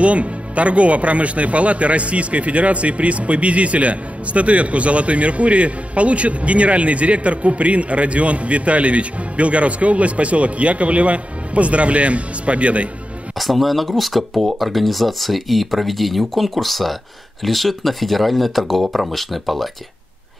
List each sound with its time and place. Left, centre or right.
0.0 s speech: right
13.4 s speech: centre